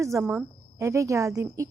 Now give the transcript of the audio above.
Zaman eve geldiğim ilk.